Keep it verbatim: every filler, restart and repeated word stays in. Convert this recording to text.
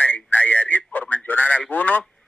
en Nayarit, por mencionar algunos.